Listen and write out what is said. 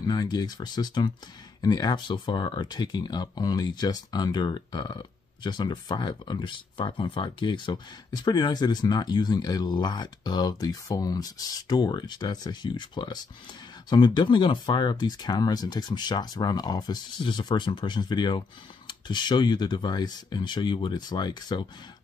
Gigs for system, and the apps so far are taking up only just under 5.5 gigs. So it's pretty nice that it's not using a lot of the phone's storage. That's a huge plus. So I'm definitely going to fire up these cameras and take some shots around the office. This is just a first impressions video to show you the device and show you what it's like. So